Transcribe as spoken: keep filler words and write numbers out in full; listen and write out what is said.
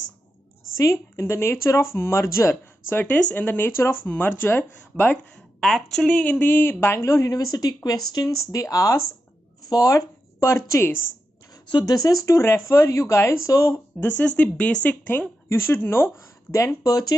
See, in the nature of merger. So it is in the nature of merger, but actually in the Bangalore University questions they ask for purchase. So this is to refer you guys. So this is the basic thing you should know. Then purchase.